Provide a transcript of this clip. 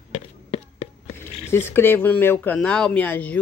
Se inscreva no meu canal, me ajude.